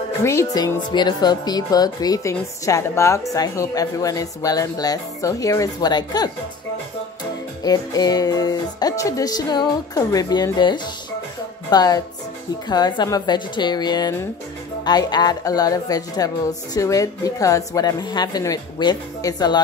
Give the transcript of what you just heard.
Greetings, beautiful people. Greetings, Chatterbox. I hope everyone is well and blessed. So here is what I cooked. It is a traditional Caribbean dish, but because I'm a vegetarian, I add a lot of vegetables to it because what I'm having it with is a lot.